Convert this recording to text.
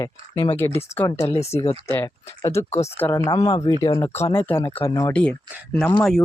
ನಿಮಗೆ ಡಿಸ್ಕೌಂಟಲ್ಲಿ ಸಿಗುತ್ತೆ. ಅದಕ್ಕೋಸ್ಕರ ನಮ್ಮ ವಿಡಿಯೋನ ಕೊನೆ ತನಕ ನೋಡಿ. ನಮ್ಮ.